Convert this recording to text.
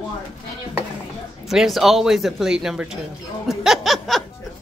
There's always a plate number two.